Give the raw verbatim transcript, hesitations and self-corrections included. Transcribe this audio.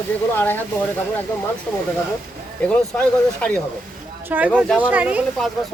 যেগুলো আড়াই হাত বহরের কাপড়, একদম মানসম্মত কাপড়, এগুলো ছয় গজের শাড়ি হবে। এবং ছয় গজের শাড়ি। জামার ওড়না করলে পাঁচ গজ।